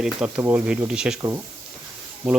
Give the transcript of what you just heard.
এই তথ্যবহুল ভিডিওটি শেষ করব। মূলত।